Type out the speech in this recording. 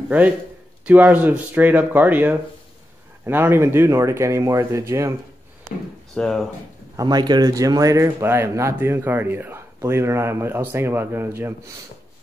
Right? 2 hours of straight up cardio. And I don't even do Nordic anymore at the gym. So I might go to the gym later, but I am not doing cardio. Believe it or not, I was thinking about going to the gym.